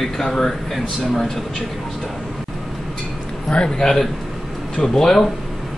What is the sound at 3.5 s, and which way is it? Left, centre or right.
Speech, left.